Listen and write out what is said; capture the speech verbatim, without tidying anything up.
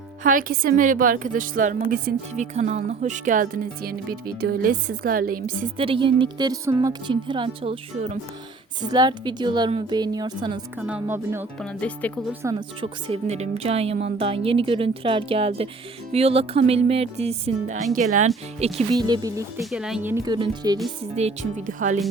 Herkese merhaba arkadaşlar. Magazin T V kanalına hoş geldiniz. Yeni bir video ile sizlerleyim. Sizlere yenilikleri sunmak için her an çalışıyorum. Sizler videolarımı beğeniyorsanız kanalıma abone olup bana destek olursanız çok sevinirim. Can Yaman'dan yeni görüntüler geldi. Viola Kamilmer dizisinden gelen ekibiyle birlikte gelen yeni görüntüleri sizler için video halinde